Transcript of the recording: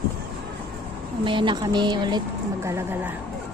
Mamaya na kami ulit maggala-gala.